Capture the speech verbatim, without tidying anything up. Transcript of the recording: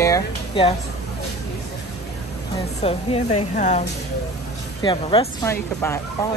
There, yes. And so here they have, if you have a restaurant, you could buy all.